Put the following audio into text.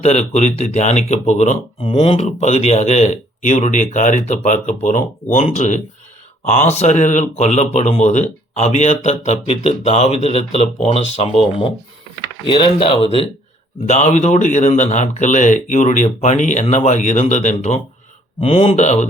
குறித்து தியானிக்க போகிறோம். மூன்று பகுதியாக இவருடைய காரியத்தை பார்க்க போகிறோம். ஒன்று, ஆசாரியர்கள் கொல்லப்படும் போது அபியத்தார் தப்பித்து தாவீதிடத்தில் போன சம்பவமும், இரண்டாவது, தாவீதோடு இருந்த நாட்களில் இவருடைய பணி என்னவா இருந்ததென்றும், மூன்றாவது.